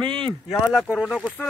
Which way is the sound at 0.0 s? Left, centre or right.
Right.